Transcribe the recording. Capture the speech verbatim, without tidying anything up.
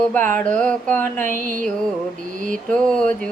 બાળ કનૈયો દીઠો.